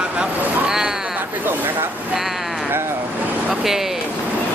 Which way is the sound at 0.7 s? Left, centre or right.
Centre.